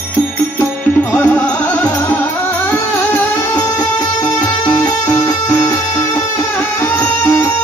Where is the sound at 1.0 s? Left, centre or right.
Left.